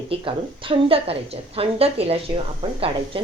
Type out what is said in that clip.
काढून थंड करायच्या. थंड केल्याशिवाय आपण काढायच्या.